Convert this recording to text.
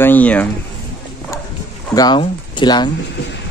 चाहिँ गाउँ खिलाङ।